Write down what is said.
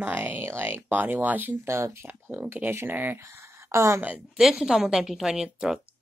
My like body wash and stuff, shampoo, conditioner. This is almost empty, so I need to throw.